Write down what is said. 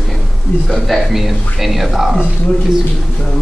You can contact me at any hour. Is it working?